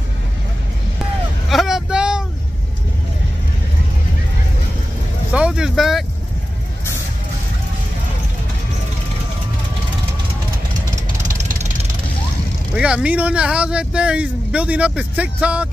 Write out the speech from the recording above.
What up, dog? Soldier's back. We got Mino in the house right there. He's building up his TikTok.